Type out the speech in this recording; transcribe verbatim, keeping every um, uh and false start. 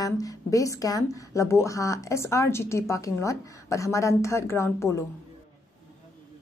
Base Camp labo ha S R G T parking lot but hamadan third ground polo.